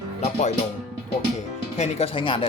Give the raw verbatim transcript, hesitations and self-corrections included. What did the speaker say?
แล้วปล่อยลง โอเค แค่นี้ก็ใช้งานได้